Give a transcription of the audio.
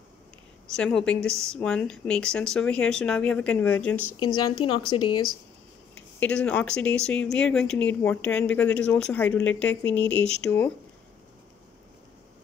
So I'm hoping this one makes sense over here. So now we have a convergence. In xanthine oxidase, it is an oxidase, so we are going to need water, and because it is also hydrolytic, we need H2O.